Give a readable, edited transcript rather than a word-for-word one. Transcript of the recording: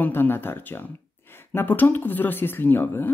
Kąta natarcia. Na początku wzrost jest liniowy.